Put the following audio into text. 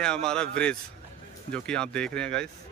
है हमारा ब्रिज जो कि आप देख रहे हैं गाइस।